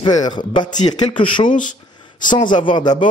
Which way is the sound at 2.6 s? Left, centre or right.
Centre.